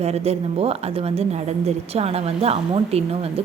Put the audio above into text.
விரதம் இருந்தோமோ அது வந்து நடந்துருச்சு. ஆனால் வந்து அமௌண்ட் இன்னும் வந்து.